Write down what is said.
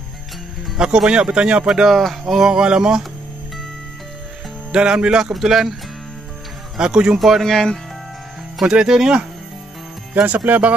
Aku banyak bertanya pada orang-orang lama. Dan alhamdulillah kebetulan aku jumpa dengan kontraktor ni lah yang supply barang.